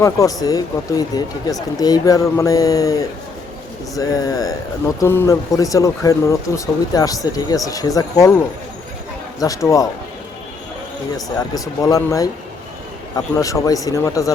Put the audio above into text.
করছে গত ঈদে, ঠিক আছে, কিন্তু এইবার মানে যে নতুন পরিচালক হয়ে নতুন ছবিতে আসছে, ঠিক আছে, সে যা করলো জাস্ট ওয়াও, ঠিক আছে, আর কিছু বলার নাই। আপনারা সবাই সিনেমাটা যারা